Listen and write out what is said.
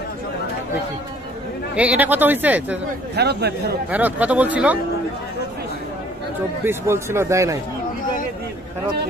দেখি এটা কত হয়েছে? ফেরত ভাই, ফেরত। ফেরত কত বলছিল? 24 বলছিল, দেয় নাই। ফেরত।